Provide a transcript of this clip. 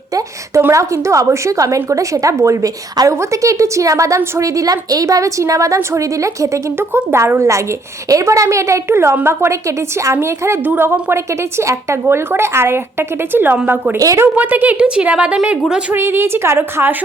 তোমরাও কিন্তু অবশ্যই কমেন্ট করে সেটা বলবে। আর উপর থেকে একটু চীনাবাদাম ছড়িয়ে দিলাম। এইভাবে চীনাবাদাম ছড়িয়ে দিলে খেতে কিন্তু খুব দারুণ লাগে। এরপর আমি এটা একটু লম্বা করে কেটেছি। আমি এখানে দু রকম করে কেটেছি, একটা গোল করে আর একটা কেটেছি লম্বা করে। এর উপর থেকে একটু চীনাবাদামের গুঁড়ো ছড়িয়ে দিয়েছি, কারো খাওয়ার।